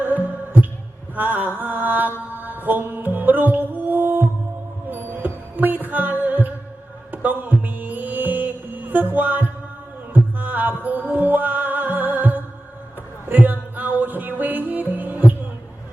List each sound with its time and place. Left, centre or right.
1.1 s mantra: right
2.3 s music: right
7.1 s mantra: right
9.1 s music: right